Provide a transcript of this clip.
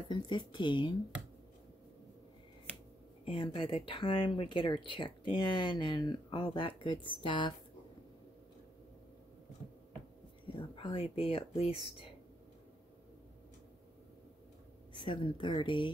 7:15. And by the time we get her checked in and all that good stuff, it'll probably be at least 7:30.